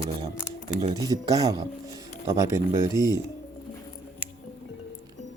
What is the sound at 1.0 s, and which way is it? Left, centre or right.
Speech, centre.